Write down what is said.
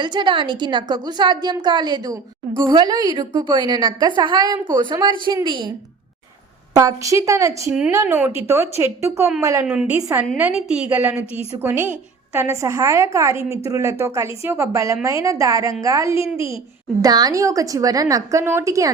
కదల్చడానికి నక్కకు సాధ్యం కాలేదు. గుహలో ఇరుక్కుపోయిన నక్క సహాయం కోసం అరిచింది. పక్షి తన చిన్న నోటితో చెట్టు కొమ్మల నుండి సన్నని తీగలను తీసుకొని తన సహాయకారి మిత్రులతో కలిసి ఒక బలమైన దారంగా అల్లింది. దాని ఒక చివర నక్క నోటికి.